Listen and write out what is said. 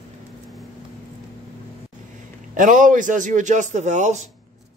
And always, as you adjust the valves,